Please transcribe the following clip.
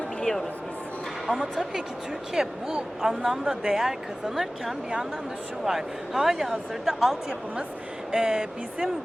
Biliyoruz biz. Ama tabii ki Türkiye bu anlamda değer kazanırken bir yandan da şu var. Hali hazırda altyapımız bizim.